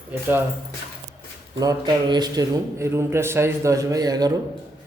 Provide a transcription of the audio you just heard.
এটা নর্থ আর ওয়েস্টের রুম। এই রুমটার সাইজ 10 বাই 11।